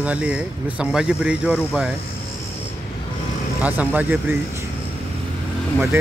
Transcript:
झाली आहे. मी संभाजी ब्रिजवर उभा आहे. हा संभाजी ब्रिज मध्ये.